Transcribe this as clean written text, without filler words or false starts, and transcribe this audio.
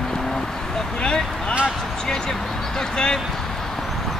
Na górę? A, czy przyjedzie? Kto chce?